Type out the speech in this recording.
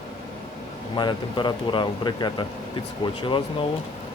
У мене температура в брикетах підскочила знову.